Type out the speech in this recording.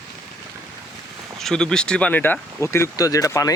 শুধু বৃষ্টির পানিটা, অতিরিক্ত যেটা পানি।